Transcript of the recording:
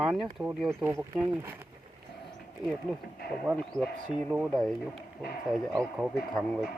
านอยู่ โตเดียวโตบักใหญ่ เอียบเลย ประมาณเกือบ 4 โลได้อยู่ สงสัยจะเอาเขาไปขังไว้